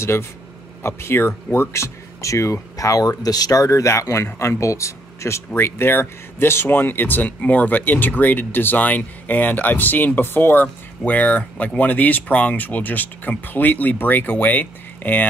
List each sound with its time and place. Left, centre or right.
0.0 s speech: left
5.5 s speech: left